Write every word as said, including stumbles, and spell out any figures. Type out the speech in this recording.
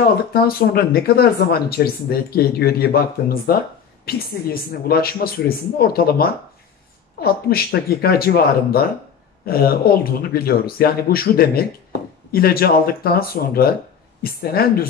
Aldıktan sonra ne kadar zaman içerisinde etki ediyor diye baktığımızda pik seviyesine ulaşma süresinin ortalama altmış dakika civarında olduğunu biliyoruz. Yani bu şu demek, ilacı aldıktan sonra istenen